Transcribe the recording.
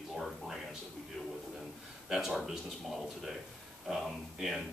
Large brands that we deal with, and that's our business model today. And